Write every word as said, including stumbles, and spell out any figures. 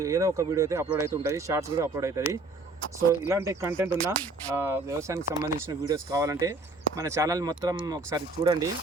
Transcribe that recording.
ఏదో ఒక వీడియో అయితే అప్లోడ్ అవుతూ ఉంటుంది, షార్ట్స్ కూడా అప్లోడ్ అవుతుంది. సో ఇలాంటి కంటెంట్ ఉన్న ఆ, వ్యవసాయానికి సంబంధించిన వీడియోస్ కావాలంటే మన ఛానల్ మొత్తం ఒకసారి చూడండి.